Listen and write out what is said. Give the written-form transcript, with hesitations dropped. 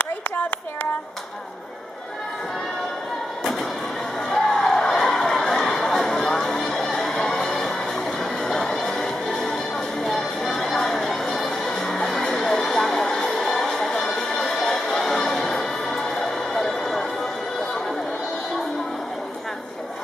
Great job, Sarah.